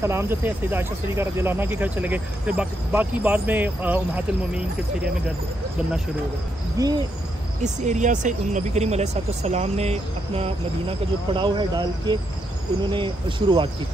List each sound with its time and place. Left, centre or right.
0.0 s speech: centre
6.8 s speech: centre
7.6 s speech: right